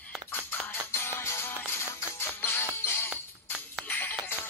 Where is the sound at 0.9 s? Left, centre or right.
Left.